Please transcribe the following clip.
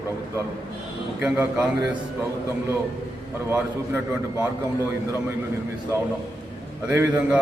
ప్రభుత్వాలు, ముఖ్యంగా కాంగ్రెస్ ప్రభుత్వంలో మరి వారు చూపినటువంటి మార్గంలో ఇందిరమ్మ ఇల్లు నిర్మిస్తూ ఉన్నాం. అదేవిధంగా.